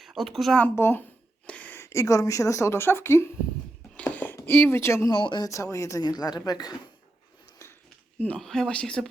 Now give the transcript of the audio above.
Odkurzałam, bo Igor mi się dostał do szafki i wyciągnął całe jedzenie dla rybek. No, ja właśnie chcę.